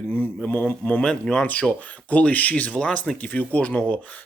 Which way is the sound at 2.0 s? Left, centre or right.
Left.